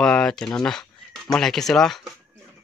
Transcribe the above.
Cov no na, muab hlais kiag xwb los?